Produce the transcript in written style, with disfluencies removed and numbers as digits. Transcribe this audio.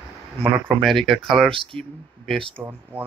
Monochromatic color scheme based on one